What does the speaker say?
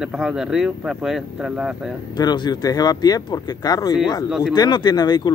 De Pajaros del Río para poder trasladar hasta allá. Pero si usted se va a pie, porque carro sí, igual. Usted no tiene vehículo.